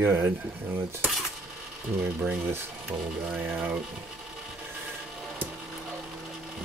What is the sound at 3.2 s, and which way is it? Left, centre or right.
Speech, right.